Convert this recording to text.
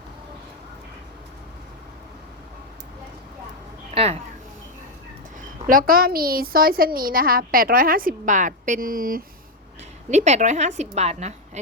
แล้วก็มีสร้อยเส้นนี้นะคะ850 บาทเป็น นี่850 บาทนะ